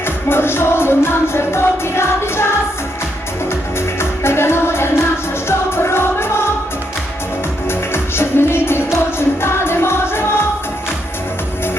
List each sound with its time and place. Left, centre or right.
0.0 s music: left
3.8 s music: left
7.7 s music: left